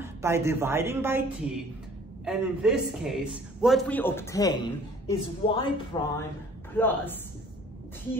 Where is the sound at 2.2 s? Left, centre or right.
Centre.